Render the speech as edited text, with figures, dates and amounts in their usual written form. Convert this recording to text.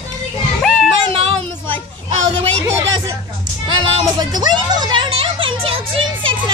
My mom was like, oh, the wave pool doesn't. My mom was like, the wave pool don't open till June 6th. And